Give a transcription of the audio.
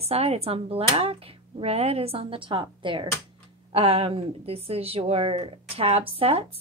Side, it's on black, red is on the top there. This is your tab set.